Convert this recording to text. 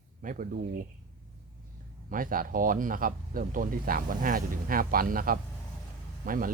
ไม้ประดู ไม้สาทรนะครับ เริ่มต้นที่3,500จนถึง5,000นะครับ ไม้มะ